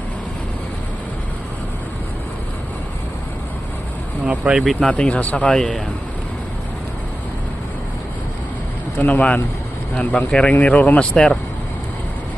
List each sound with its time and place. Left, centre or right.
4.3 s speech: centre
4.7 s speech: centre
9.0 s speech: centre